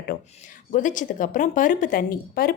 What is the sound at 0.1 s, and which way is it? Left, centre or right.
Speech, left.